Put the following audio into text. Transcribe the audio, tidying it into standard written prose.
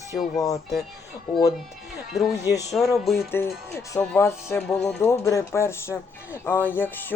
Працювати. От, друзі, що робити, щоб у вас все було добре? Перше, якщо